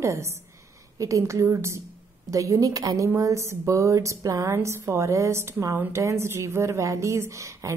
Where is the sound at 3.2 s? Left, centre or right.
Right.